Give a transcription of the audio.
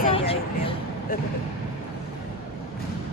Зайчик.